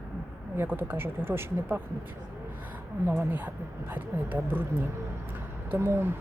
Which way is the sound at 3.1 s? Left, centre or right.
Right.